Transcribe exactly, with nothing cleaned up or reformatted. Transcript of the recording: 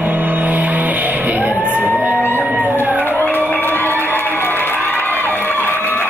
It's where we go.